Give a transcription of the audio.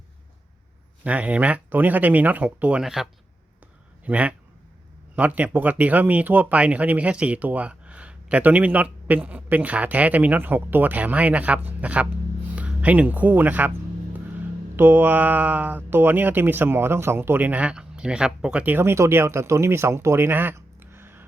นะเห็นไหมตัวนี้เขาจะมีน็อต6ตัวนะครับ เห็นไหมฮะ น็อตเนี่ยปกติเขามีทั่วไปเนี่ยเขาจะมีแค่4ตัว แต่ตัวนี้เป็นน็อตเป็นขาแท้จะมีน็อต6ตัวแถมให้นะครับ ให้1คู่นะครับ ตัวนี้ก็จะมีสมอทั้ง2ตัวเลยนะฮะเห็นไหมครับปกติเขามีตัวเดียวแต่ตัวนี้มี2ตัวเลยนะฮะ